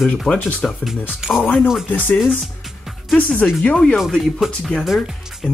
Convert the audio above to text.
There's a bunch of stuff in this. Oh, I know what this is. This is a yo-yo that you put together, and